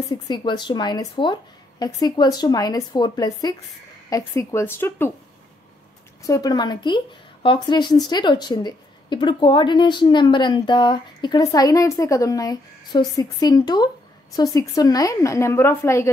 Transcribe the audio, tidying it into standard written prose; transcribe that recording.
6 equals to -4, x equals to -4 plus 6, x equals to 2. So ఇప్పుడు మనకి oxidation state వచ్చింది. ఇప్పుడు కోఆర్డినేషన్ నెంబర్ ఎంత? ఇక్కడ సైనైడ్సే కదా ఉన్నాయి. సో 6 ఇంటూ, so 6 ఉన్నాయి, నెంబర్ ఆఫ్.